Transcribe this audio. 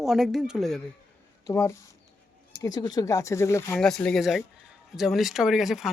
অনেক দিন চলে যাবে। তোমার কিছু কিছু গাছে যেগুলো ফাঙ্গাস লেগে যায়, যেমন স্ট্রবেরি গাছে।